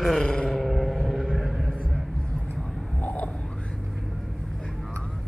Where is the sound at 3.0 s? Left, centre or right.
Left.